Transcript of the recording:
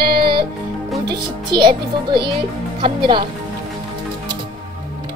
골드시티 에피소드 1 갑니다.